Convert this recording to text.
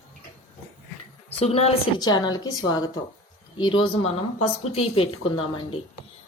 సుగుణాల సిరి ఛానల్కి స్వాగతం. ఈరోజు మనం పసుపు టీ పెట్టుకుందామండి.